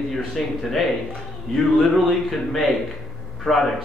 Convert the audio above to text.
Your sink today, you literally could make products.